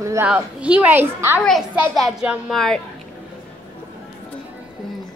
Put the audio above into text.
About. I already said that, John Mark.